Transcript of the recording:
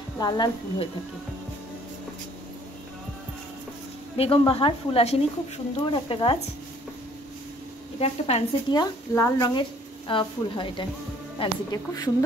লাল লাল ফুল হয়ে থাকে। বেগম বাহার ফুল আসেনি, খুব সুন্দর একটা গাছ। এটা একটা প্যানসেটিয়া, লাল রঙের ফুল হয় এটা, প্যানসেটিয়া খুব সুন্দর।